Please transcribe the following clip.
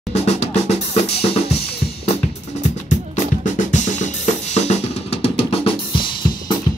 (no speech)